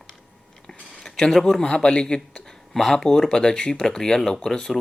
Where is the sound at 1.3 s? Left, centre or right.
Centre.